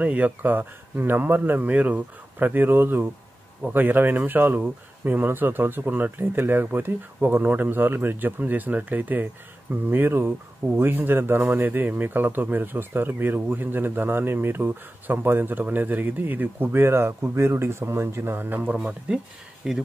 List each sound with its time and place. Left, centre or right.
0.0 s speech: right